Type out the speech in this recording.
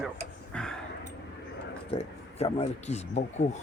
Te kamerki z boku.